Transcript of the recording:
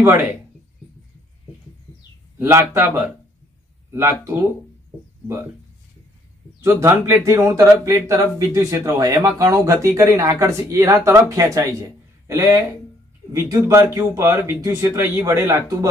વડે લાગતા બળ, લાગતું બળ. જો ધન પ્લેટથી ઋણ તરફ પ્લેટ તરફ વિદ્યુત ક્ષેત્ર હોય, એમાં કણો ગતિ કરીને આકર્ષિત એના તરફ ખેંચાય છે, એટલે વિદ્યુત ભાર ક્યુ પર વિદ્યુત ક્ષેત્ર ઈ વડે લાગતું.